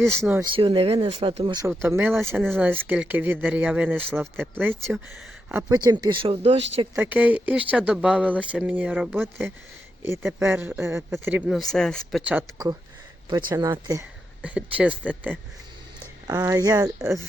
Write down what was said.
Звісно, всю не винесла, тому що втомилася, не знаю, скільки відер я винесла в теплицю. А потім пішов дощик такий, і ще додавалося мені роботи. І тепер потрібно все спочатку починати чистити. А я